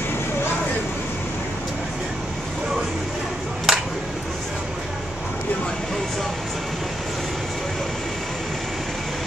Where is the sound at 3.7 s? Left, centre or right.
Centre.